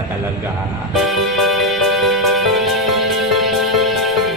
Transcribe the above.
Talaga.